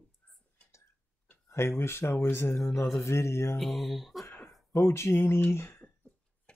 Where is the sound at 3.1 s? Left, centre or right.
Left.